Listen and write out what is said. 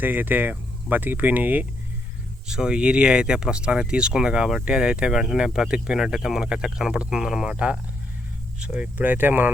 అయితే బతికిపోయినాయి. So urea అయితే ప్రస్తుతానికి తీసుకుంది కాబట్టి అదైతే వెంటనే బ్రతికిపోయినట్టయితే మనకైతే కనపడుతుంది అనమాట. సో ఇప్పుడైతే మనం.